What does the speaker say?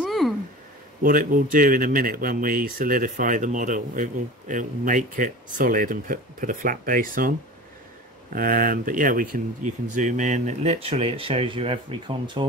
What it will do in a minute when we solidify the model, it will make it solid and put a flat base on. But yeah, you can zoom in. It literally, it shows you every contour.